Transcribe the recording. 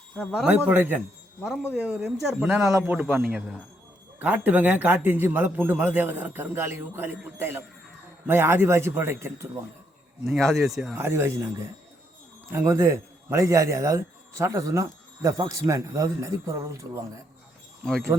My production. வரும்போது ஒரு எம்ஜிஆர் என்னென்னலாம் போட்டு பாருங்க சார்? காட்டு வெங்காயம், காட்டு இஞ்சி, மலைப்பூண்டு, மலை தேவதாரம், கருங்காலி, ஊக்காலி, புத்தைலம், my Adivasi ப்ரொடக்ஷன் சொல்லுவாங்க. நீங்கள் ஆதிவாசியா? ஆதிவாசி. நாங்கள் வந்து மலை ஜாதி, அதாவது ஷார்ட்டாக சொன்னால் த ஃபாக்ஸ் மேன், அதாவது நரிக்குறவர்கள்னு சொல்லுவாங்க. ஓகே.